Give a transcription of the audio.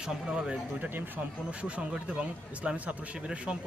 সম্পূর্ণভাবে দুইটা টিম সম্পূর্ণ সুসংগঠিত এবং ইসলামী ছাত্র শিবিরের সম্পূর্ণ।